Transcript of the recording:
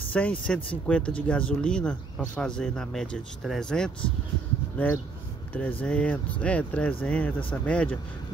100, 150 de gasolina para fazer na média de 300, né? 300, 300, essa média.